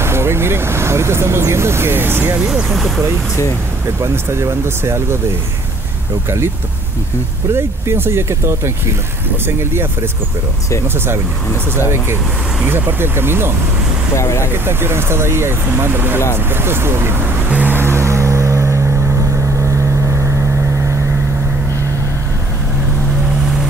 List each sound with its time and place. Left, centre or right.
0.0 s speech: right
2.4 s speech: centre
4.0 s speech: right
7.5 s speech: right
12.6 s speech: right
14.1 s speech: left
14.5 s speech: right
17.5 s vehicle: centre